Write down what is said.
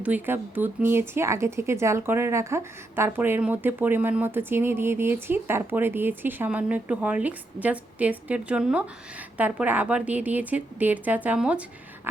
2 cup দুধ নিয়েছি আগে থেকে জাল করে রাখা। তারপরে এর মধ্যে পরিমাণ মতো চিনি দিয়ে দিয়েছি। তারপরে দিয়েছি সামান্য একটু হরলিক্স জাস্ট টেস্টের জন্য। তারপরে আবার দিয়ে দিয়েছি 1.5 চা চামচ।